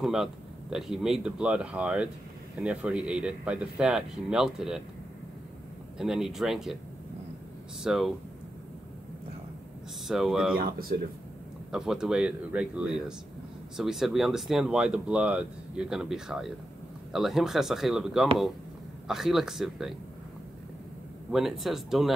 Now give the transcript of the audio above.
About that he made the blood hard, and therefore he ate it. By the fat, he melted it, and then he drank it. So the opposite of what the way it regularly is. So we said we understand why the blood you're going to be chayiv. Elohim ches achila v'gomel achila ksivbei. When it says do not